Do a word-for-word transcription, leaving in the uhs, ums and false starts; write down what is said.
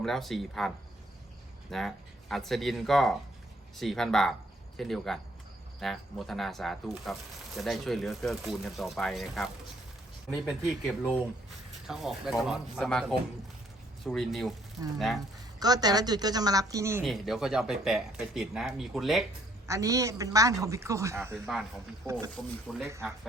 แล้ว สี่พันนะอัศดินก็ สี่พัน บาท เช่นเดียวกันนะโมทนาสาธุครับ จะได้ช่วยเหลือเกื้อกูลกันต่อไปนะครับ นี่เป็นที่เก็บโลง เข้าออกได้ ของ ตลอด สมาคมสุรินทร์นิว อ่า นะ ก็แต่ละจุดก็จะมารับที่นี่ นี่เดี๋ยวก็จะเอาไปแปะไปติดนะ มีคุณเล็ก อันนี้เป็นบ้านของพี่โก้ อ่าเป็นบ้านของพี่โก้ก็มีคุณเล็กอ่ะ